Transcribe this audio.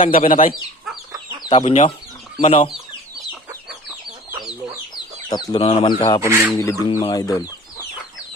Tagdapin na tay. Tabon nyo? Mano? Tatlo na naman kahapon yung nilibing, mga idol.